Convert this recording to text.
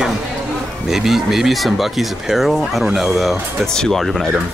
Maybe some Buc-ee's apparel? I don't know though. That's too large of an item.